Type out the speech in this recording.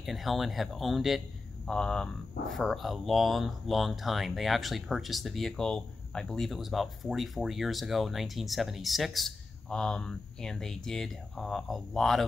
And Helen have owned it for a long, long time. They actually purchased the vehicle, I believe it was about 44 years ago, 1976, and they did a lot